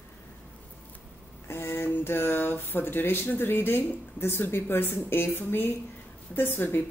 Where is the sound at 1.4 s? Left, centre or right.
Left.